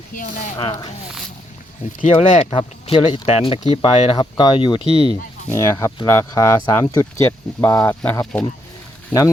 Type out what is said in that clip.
เที่ยวแรก เที่ยวแรกครับ เที่ยวแรกอีแตนตะกี้ไปนะครับ ก็อยู่ที่เนี่ยครับราคา 3.7 บาทนะครับผม น้ำ